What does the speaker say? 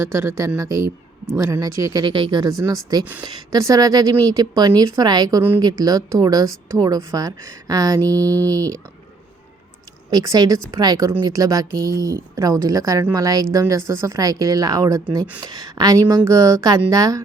तर त्यांना काही वरणाची वगैरे काही गरज नसते. तर सर्वात आधी मी इथे पनीर फ्राय करून घेतलं थोडंफार आणि एक साईडच फ्राय करून घेतलं, बाकी राहू दिलं, कारण मला एकदम जास्त असं फ्राय केलेलं आवडत नाही. आणि मग कांदा.